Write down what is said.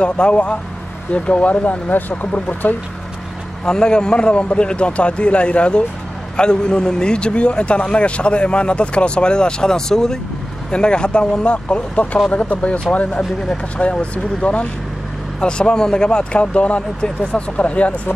Dhaawaca iyo gawaaridan meesha ku burburtay annaga marnaba ma dhici doonto haddii Ilaah yidhaahdo cadowga inuuna nii jabiyo. Intaan annaga shaqada imaana, dad kaloo Soomaalida shaqadan soo waday, innaga haddaan wadnaa, dad kaloo naga dambeeya Soomaalida amniga inay ka shaqeeyaan waa sii wadi doonaan. Al-Shabaabna nagama adkaan doonaan intay saas u qarxiyaan isla.